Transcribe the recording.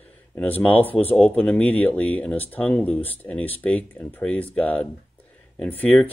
And his mouth was open immediately, and his tongue loosed, and he spake and praised God. And fear